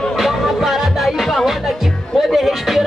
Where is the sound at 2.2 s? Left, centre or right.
Centre.